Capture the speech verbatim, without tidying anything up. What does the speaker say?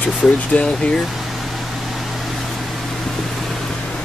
Your fridge down here.